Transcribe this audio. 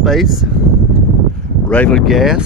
Space, regular gas.